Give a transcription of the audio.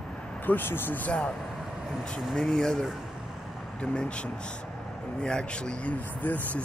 Pushes us out into many other dimensions. And we actually use this.